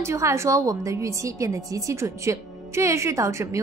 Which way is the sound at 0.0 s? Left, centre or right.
Right.